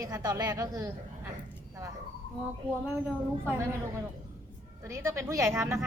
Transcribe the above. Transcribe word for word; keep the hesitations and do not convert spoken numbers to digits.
ขั้นตอนแรกก็คืออ่ะนะวะ งอกลัวแม่ไม่จะรู้ไฟ ไม่ไม่รู้ไม่รู้ ตัวนี้ต้องเป็นผู้ใหญ่ทำนะคะ